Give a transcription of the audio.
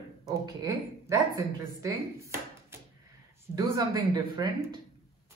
Okay, that's interesting. Do something different.